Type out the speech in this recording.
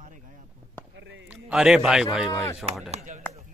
अरे भाई भाई भाई शॉट है।